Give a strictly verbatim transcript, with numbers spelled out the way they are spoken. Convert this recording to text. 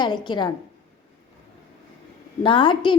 அழைக்கிறான். நாட்டின்.